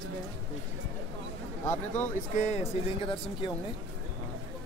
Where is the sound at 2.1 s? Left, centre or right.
Left.